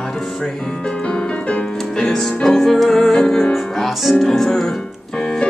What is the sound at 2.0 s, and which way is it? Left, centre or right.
Music, centre.